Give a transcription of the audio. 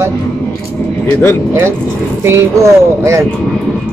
Idol. Ayan, tingin ko, ayan.